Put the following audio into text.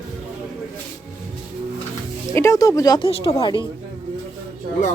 এটাও তো যথেষ্ট ভারী।